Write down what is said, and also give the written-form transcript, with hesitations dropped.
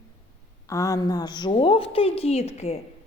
А на жовтий, дітки,